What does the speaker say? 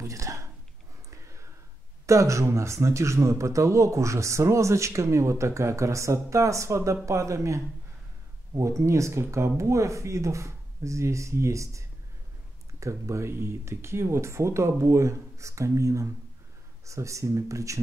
Будет. Также у нас натяжной потолок уже с розочками. Вот такая красота с водопадами. Вот несколько обоев видов здесь есть. Как бы и такие вот фотообои с камином со всеми причинами.